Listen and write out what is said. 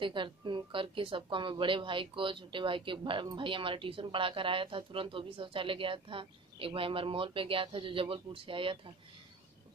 करके सबको, हमारे बड़े भाई को, छोटे भाई के भाई हमारा ट्यूशन पढ़ा कर आया था, तुरंत वो भी शौचालय गया था। एक भाई हमारे मॉल पे गया था जो जबलपुर से आया था।